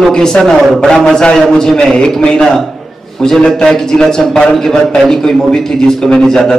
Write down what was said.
Location और बड़ा मजा आया मुझे। मैं एक महीना, मुझे लगता है कि जिला चंपारण के बाद पहली कोई मूवी थी जिसको मैंने ज्यादा।